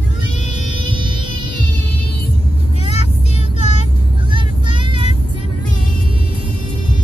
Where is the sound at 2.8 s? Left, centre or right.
Left.